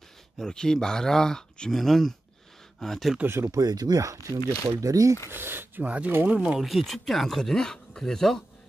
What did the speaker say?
이렇게 말아 주면은 될 것으로 보여지고요. 지금 이제 벌들이 지금 아직 오늘 뭐 이렇게 춥진 않거든요. 그래서.